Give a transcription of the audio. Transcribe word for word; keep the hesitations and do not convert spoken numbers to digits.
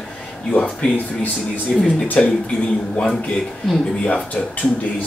You have paid three cedis. If, if they tell you giving you one gig, Mm. maybe after two days.